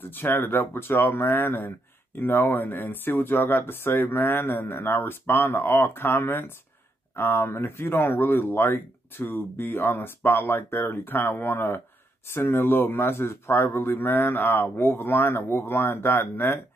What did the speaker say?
chat it up with y'all, man, and, you know, and see what y'all got to say, man. And I respond to all comments. And if you don't really like to be on the spot like that, or you kind of want to send me a little message privately, man, wolverlion@wolverlion.net.